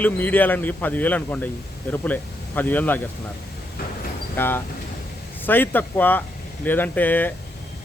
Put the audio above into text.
మీడియాలని 10,000 అనుకోండి, ఎరుపులే 10,000 తాగేస్తున్నారు. ఇంకా సైజ్ తక్కువ లేదంటే.